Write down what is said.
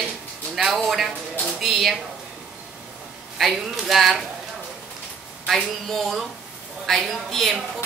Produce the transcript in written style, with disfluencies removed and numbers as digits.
Una hora, un día, hay un lugar, hay un modo, hay un tiempo.